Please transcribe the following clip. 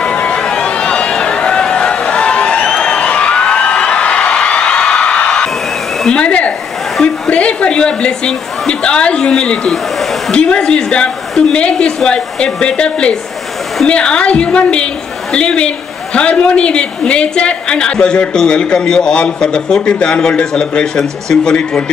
Mother, we pray for your blessings with all humility. Give us wisdom to make this world a better place. May all human beings live in harmony with nature and Pleasure to welcome you all for the 14th Annual Day celebrations, Symphony 20.